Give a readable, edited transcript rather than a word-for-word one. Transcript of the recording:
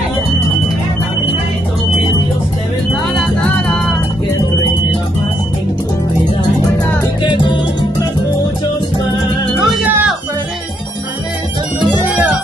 Que Dios te bendiga, que reine la paz en tu vida y que cumplas muchos más. ¡Feliz, feliz en tu día!